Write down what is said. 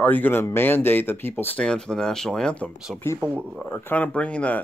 Are you going to mandate that people stand for the national anthem? So people are kind of bringing that.